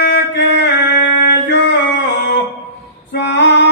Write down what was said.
કેજો.